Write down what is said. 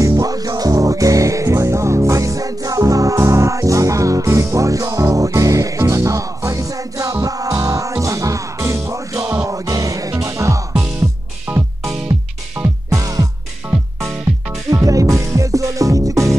Ibhodloke, Faka center punch, ibhodloke, Faka center punch, ibhodloke. Ngezolo ngithi.